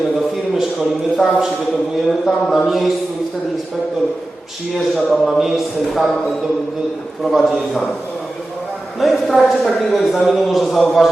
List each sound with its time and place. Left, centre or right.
0.5 s speech: centre
2.0 s a man's voice: centre
5.1 s a man's voice: centre
7.3 s a man's voice: centre
9.0 s a man's voice: centre